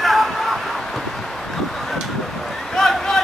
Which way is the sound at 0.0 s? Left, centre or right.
Centre.